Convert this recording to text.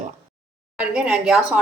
பாருங்க, நான் case on.